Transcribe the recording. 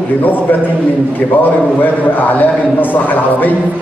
لنخبة من كبار رواد وأعلام المسرح العربي.